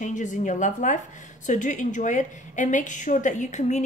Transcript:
Changes in your love life. So do enjoy it and make sure that you communicate.